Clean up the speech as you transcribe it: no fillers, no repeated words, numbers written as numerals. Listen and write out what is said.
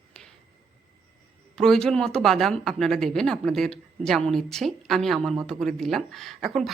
প্রয়োজন মতো বাদাম আপনারা দেবেন, আপনাদের যেমন ইচ্ছে। আমি আমার মতো করে দিলাম। এখন।